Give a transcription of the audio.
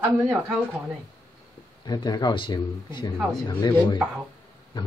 啊，阮嘛较好看呢。彼定较有成成人咧卖。元宝。人。